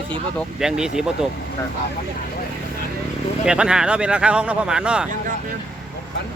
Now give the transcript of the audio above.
สีบ่ตก แดงดีสีบ่ตก8,500เนาะเป็นราคาห้องเนาะประมาณเนาะ ครับ.